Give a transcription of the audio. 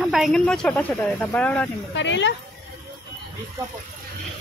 बैंगन बहुत छोटा छोटा रहता, बड़ा बड़ा नहीं मिलता। करेला।